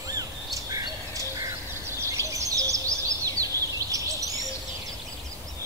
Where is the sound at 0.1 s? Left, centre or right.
Right.